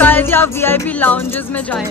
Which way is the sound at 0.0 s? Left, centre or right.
Centre.